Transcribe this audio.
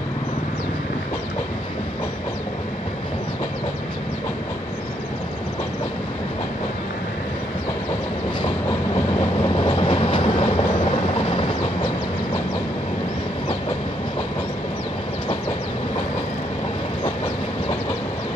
(no speech)